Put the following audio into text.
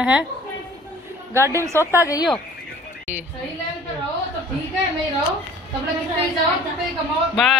है गाड़ी में सोता जाइयो। सही लाइन पे रहो तो ठीक है, नहीं रहो तो अपने कितने ही जाओ कितने ही कमाओ।